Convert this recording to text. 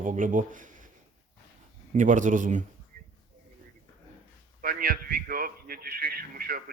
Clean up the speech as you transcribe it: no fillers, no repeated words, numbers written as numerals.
W ogóle, bo nie bardzo rozumiem. Pani Jadwigo w dniu dzisiejszym musiała być.